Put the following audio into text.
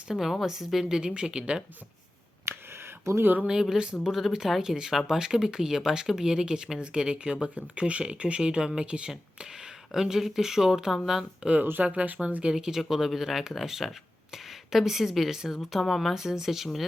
İstemiyorum ama siz benim dediğim şekilde bunu yorumlayabilirsiniz. Burada da bir terk ediş var. Başka bir kıyıya, başka bir yere geçmeniz gerekiyor. Bakın köşeyi dönmek için. Öncelikle şu ortamdan uzaklaşmanız gerekecek olabilir arkadaşlar. Tabii siz bilirsiniz. Bu tamamen sizin seçiminiz.